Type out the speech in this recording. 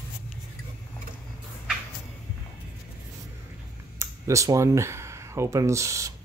This one opens.